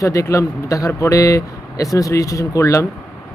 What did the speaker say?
দেখলাম, দেখার পরে SMS registration করলাম।